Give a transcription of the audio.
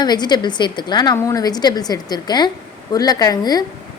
Vegetables சேர்த்துக்கலாம். நான் 3 vegetables எடுத்திருக்கேன். உருளைக்கிழங்கு,